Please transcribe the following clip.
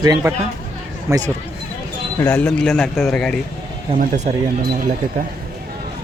ಶ್ರೀರಂಗಪಟ್ಟಣ, ಮೈಸೂರು. ನೋಡಿ, ಅಲ್ಲೊಂದು ಇಲ್ಲೊಂದು ಆಗ್ತಾಯಿದಾರೆ ಗಾಡಿ. ಹೇಮಂತ ಸಾರಿಗೆ ಅಂತ ಲೆಕ್ಕಕ್ಕೆ.